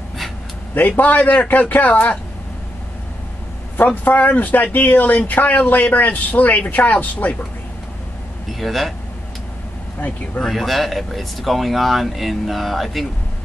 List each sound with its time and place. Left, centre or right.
0.7 s speech: left
3.7 s speech: left
8.5 s speech: centre
9.9 s speech: left
10.4 s speech: centre